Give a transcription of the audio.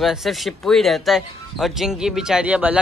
सिर्फ शिप्पू ही रहता है और चिंकी बेचारी अब अलग।